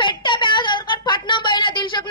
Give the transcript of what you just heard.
పెట్టే బ్యాగ్ చదువుకొని పట్నం పోయినా దిల్సుఖ్.